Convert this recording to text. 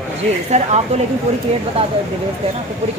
जी sir, आप तो लेकिन पूरी क्रेट बता दो बेचते हैं ना, तो पूरी।